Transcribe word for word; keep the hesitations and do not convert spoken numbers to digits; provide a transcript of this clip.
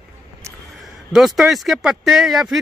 दोस्तों इसके पत्ते या फिर।